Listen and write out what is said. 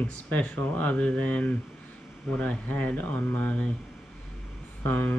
Special other than what I had on my phone.